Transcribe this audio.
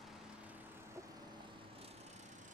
(no speech)